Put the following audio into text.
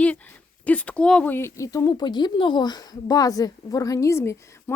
Кісткової і тому подібного бази в організмі.